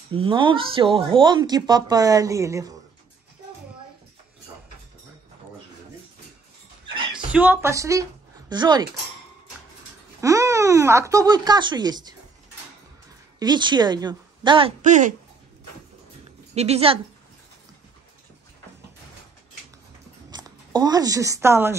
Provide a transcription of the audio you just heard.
Ну все, гонки по параллели. Все, пошли. Жорик. А кто будет кашу есть? Вечернюю. Давай, прыгай. Бибизян. Он же стала.